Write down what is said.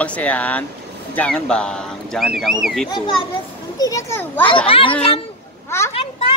Bang Sean, jangan Bang, jangan diganggu begitu. Nanti dia keluar. Jangan. Kan.